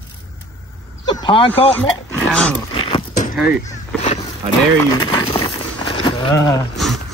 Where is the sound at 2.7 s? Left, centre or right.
Centre.